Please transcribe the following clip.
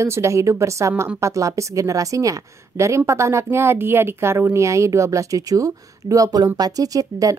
Sudah hidup bersama 4 lapis generasinya. Dari 4 anaknya, dia dikaruniai 12 cucu, 24 cicit, dan